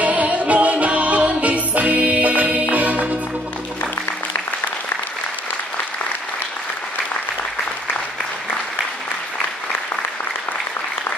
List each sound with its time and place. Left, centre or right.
0.0 s music: right